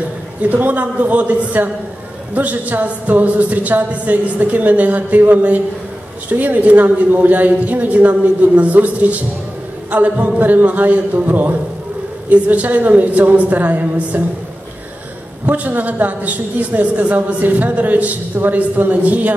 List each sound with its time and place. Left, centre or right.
0.4 s speech: right
15.4 s speech: right